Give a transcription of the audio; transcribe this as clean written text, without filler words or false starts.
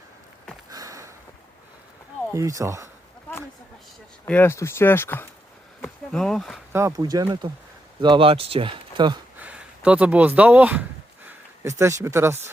I co? A tam jest jakaś ścieżka. Jest tu ścieżka. No, ta, pójdziemy to. Zobaczcie, to co było z dołu. Jesteśmy teraz.